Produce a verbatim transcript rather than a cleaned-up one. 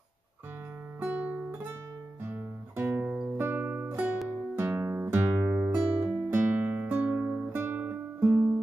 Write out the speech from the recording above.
(no speech)